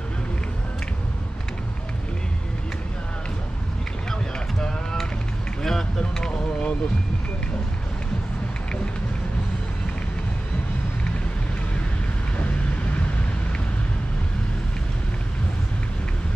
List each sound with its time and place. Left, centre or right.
4.1 s boat: centre
5.6 s vehicle: centre
5.9 s music: centre